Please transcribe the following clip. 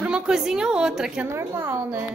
Uma coisinha ou outra, que é normal, né?